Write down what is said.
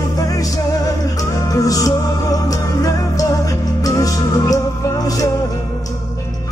飞翔，你说过的远方，迷失了方向。